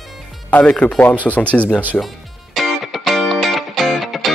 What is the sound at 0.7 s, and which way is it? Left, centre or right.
Speech, left.